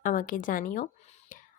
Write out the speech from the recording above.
আমাকে জানিও।